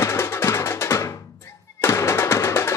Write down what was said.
(no speech)